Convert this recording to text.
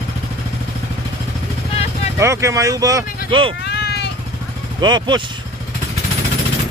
Okay, my Uber, go. Go, push.